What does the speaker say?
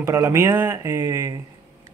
Pero la mía.